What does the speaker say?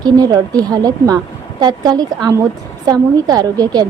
બાળકીને રડતી હાલતમાં તાત્કાલિક આમોદ સામૂહિક આરોગ્ય કેન્દ્ર.